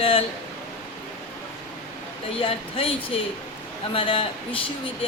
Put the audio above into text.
તૈયાર થઈ છે. અમારા વિશ્વવિદ્યાલય.